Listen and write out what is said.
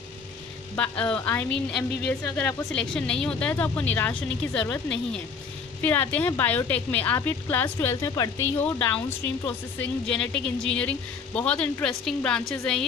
I mean MBBS में अगर आपको सिलेक्शन नहीं होता है तो आपको निराश होने की ज़रूरत नहीं है। फिर आते हैं बायोटेक में। आप ये क्लास 12th में पढ़ते ही हो, down stream processing, genetic engineering, बहुत इंटरेस्टिंग ब्रांचेज हैं ये।